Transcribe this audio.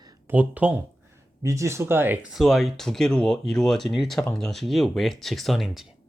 보통 미지수가 x, y 두 개로 이루어진 1차 방정식이 왜 직선인지,